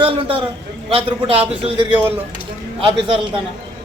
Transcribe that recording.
వాళ్ళు ఉంటారు రాత్రిపూట ఆఫీసులు తిరిగే వాళ్ళు, ఆఫీసర్లు తన.